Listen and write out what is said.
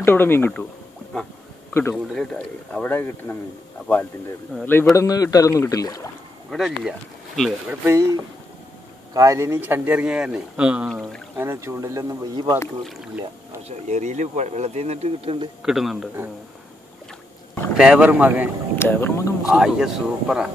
ഇവിടെ മീൻ കിട്ടുമോ? കിട്ടും. അവിടെ കിട്ടണ മീൻ ആ പാലത്തിന്റെ. അല്ല, ഇവിടെ നിന്ന് കിട്ടാലൊന്നും കിട്ടില്ല. ഇവിടെ ഇല്ല. ഇല്ലേ? ഇവിടെ ഇപ്പൊ ഈ കാലിന് ചണ്ടി ഇറങ്ങിയ തന്നെ അങ്ങനെ ചൂണ്ടലൊന്നും ഈ ഭാഗത്ത് ഇല്ല. പക്ഷെ എറിയില് വെള്ളത്തിൽ നിന്നിട്ട് കിട്ടുന്നുണ്ട്. കിട്ടുന്നുണ്ട്. തേവർ മകൻ. തേവർ മകൻ സൂപ്പറാ.